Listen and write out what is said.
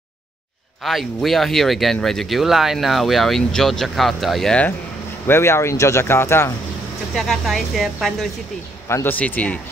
Hi, we are here again, Radio Geula, and now we are in Yogyakarta, yeah? Where we are in Yogyakarta? Yogyakarta is the Bantul City. Bantul City. Yeah.